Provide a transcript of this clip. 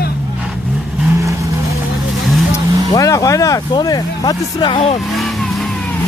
وينك وينك توني؟ ما تسرع هون.